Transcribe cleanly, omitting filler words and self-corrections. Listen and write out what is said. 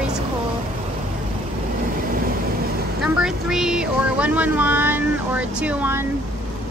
School. Number 3 or 111 or 21.